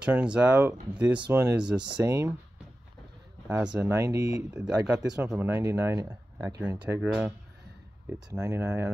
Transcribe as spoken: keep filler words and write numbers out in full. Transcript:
Turns out this one is the same as a ninety. I got this one from a ninety-nine Acura Integra. It's a ninety-nine.